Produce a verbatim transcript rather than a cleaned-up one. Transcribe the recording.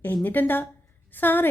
എന്നിട്ടെന്താ സാർ?